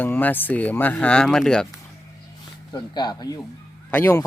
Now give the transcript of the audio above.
มาซื้อมาหามาเลือก ต้นกล้าพะยุง พะยุง